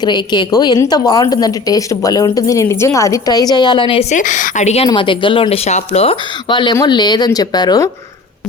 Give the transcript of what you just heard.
Cake ఎంత బాగుంటుందంటే taste భలే ఉంటుంది. నేను నిజంగా అది ట్రై చేయాలనేసి అడిగాను మా దగ్గరలో ఉండే షాప్లో, వాళ్ళేమో లేదని చెప్పారు.